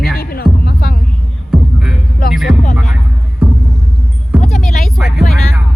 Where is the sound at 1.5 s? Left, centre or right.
Centre.